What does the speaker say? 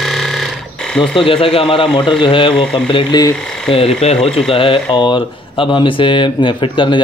दोस्तों, जैसा कि हमारा मोटर जो है वो कम्प्लीटली रिपेयर हो चुका है और अब हम इसे फिट करने।